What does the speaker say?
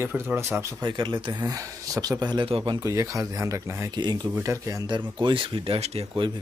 ये फिर थोड़ा साफ सफाई कर लेते हैं। सबसे पहले तो अपन को ये खास ध्यान रखना है कि इंक्यूबेटर के अंदर में कोई भी डस्ट या कोई भी।